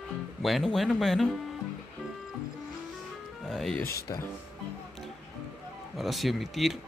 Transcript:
Bueno, bueno, bueno. Ahí está. Ahora sí, omitir.